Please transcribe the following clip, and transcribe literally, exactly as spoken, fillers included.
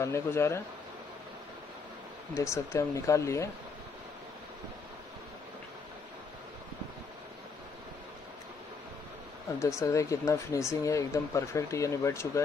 निकालने को जा रहे हैं, देख सकते हैं हम निकाल लिए। अब देख सकते हैं कितना फिनिशिंग है, एकदम परफेक्ट यानी बैठ चुका है।